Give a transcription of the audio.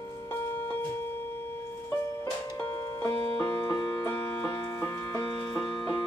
(no speech)